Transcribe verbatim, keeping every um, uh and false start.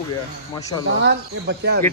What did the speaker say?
हो गया माशाल्लाह। ये बच्चा। ये।